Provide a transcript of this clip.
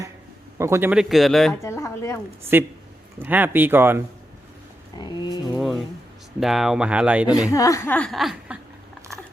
บางคนยังไม่ได้เกิดเลย เขาจะเล่าเรื่อง 15 ปีก่อน เอ้ย โอ้ยดาวมหาลัยตัวนี้